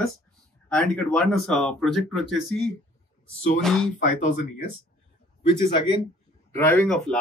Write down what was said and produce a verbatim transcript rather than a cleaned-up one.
And ఇక్కడ వాడిన projector వచ్చేసి Sony five thousand E S, which is again driving of.